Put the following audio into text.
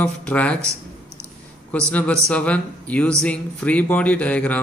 Of tracks. Question number 7, using free body diagram.